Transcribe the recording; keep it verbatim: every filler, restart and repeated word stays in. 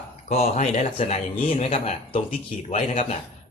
ก็ให้ได้ลักษณะอย่างนี้เห็นไหมครับอ่ะตรงที่ขีดไว้นะครับนะ